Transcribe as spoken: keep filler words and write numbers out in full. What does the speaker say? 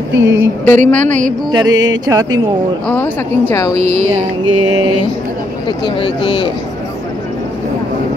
Dari mana, Ibu? Dari Jawa Timur. Oh, saking Jawi. Ya, nggih. Mriki mriki.